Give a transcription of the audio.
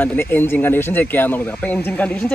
അതിന്റെ engine condition check ചെയ്യാന്നുള്ളത്. അപ്പോൾ എഞ്ചിൻ കണ്ടീഷൻ.